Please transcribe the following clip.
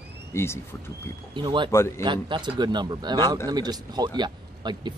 Easy for two people. You know what? But that's a good number. But let me just hold. Yeah, like if